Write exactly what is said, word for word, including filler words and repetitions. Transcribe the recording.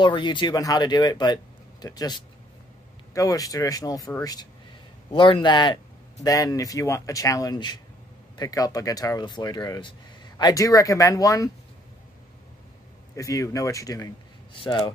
Over YouTube on how to do it, but just go with traditional first. Learn that, then if you want a challenge, pick up a guitar with a Floyd Rose. I do recommend one if you know what you're doing. So.